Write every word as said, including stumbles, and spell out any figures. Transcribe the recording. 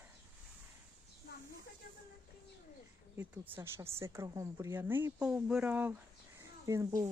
Мам, ну хотя бы на тренировку. І тут Саша все кругом бур'яни поубирав. Він був.